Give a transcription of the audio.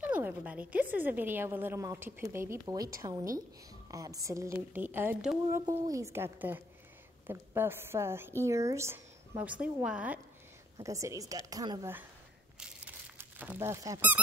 Hello everybody, this is a video of a little Maltipoo baby boy, Tony. Absolutely adorable. He's got the buff ears, mostly white. Like I said, he's got kind of a buff apricot.